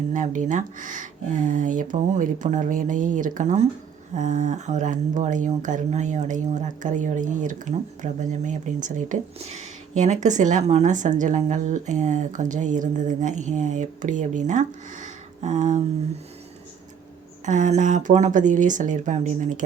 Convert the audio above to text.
என்ன அப்படின்னா, எப்போவும் விழிப்புணர்வோடையும் இருக்கணும், ஒரு அன்போடையும் கருணையோடையும் ஒரு அக்கறையோடையும் இருக்கணும் பிரபஞ்சமே அப்படின்னு சொல்லிட்டு. எனக்கு சில மன சஞ்சலங்கள் கொஞ்சம் இருந்ததுங்க. எப்படி அப்படின்னா, நான் போன பதிவுலேயே சொல்லியிருப்பேன் அப்படின்னு நினைக்கிறேன்.